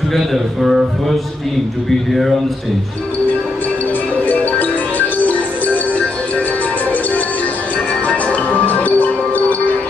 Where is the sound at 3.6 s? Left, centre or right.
Left.